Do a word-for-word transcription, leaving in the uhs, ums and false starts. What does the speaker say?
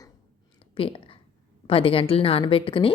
పది గంటలు నానబెట్టుకుని.